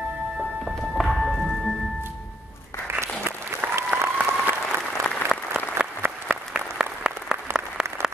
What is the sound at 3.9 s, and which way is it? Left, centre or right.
Applause, right.